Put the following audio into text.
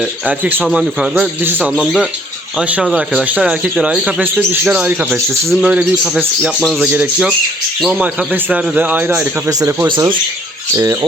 Erkek salmam yukarıda, dişi salmam da aşağıda arkadaşlar. Erkekler ayrı kafeste, dişiler ayrı kafeste. Sizin böyle büyük kafes yapmanıza gerek yok. Normal kafeslerde de ayrı ayrı kafeslere koysanız.